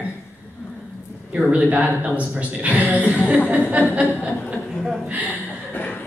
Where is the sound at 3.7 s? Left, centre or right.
Right.